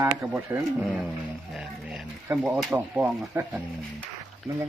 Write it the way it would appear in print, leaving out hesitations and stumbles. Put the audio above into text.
ก็บ่ถึง แม่น แม่น คันบ่เอาต้องปอง มันยัง